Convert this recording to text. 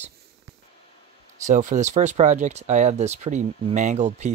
So for this first project, I have this pretty mangled piece